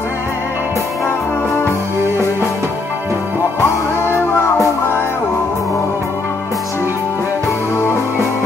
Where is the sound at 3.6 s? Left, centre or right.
Left.